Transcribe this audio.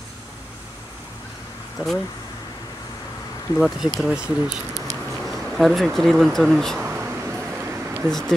Второй. Булатов Виктор Васильевич. Оружие Кирилл Антонович.